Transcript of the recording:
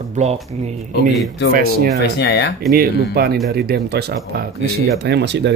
Block ini. Oh, ini gitu. Face-nya. Face-nya ya. Ini lupa nih dari Damn Toys apa. Ini senjatanya masih dari